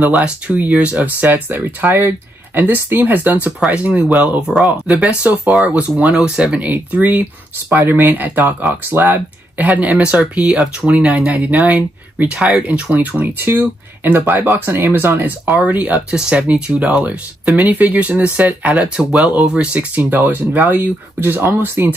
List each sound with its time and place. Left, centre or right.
0.0 s speech: right
4.5 s speech: centre
5.0 s speech: centre
6.7 s speech: right